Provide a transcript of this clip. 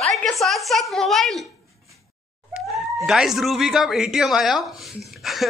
के साथ साथ मोबाइल। गाइस रूबी का एटीएम आया।